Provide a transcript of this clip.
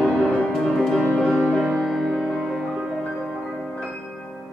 (no speech)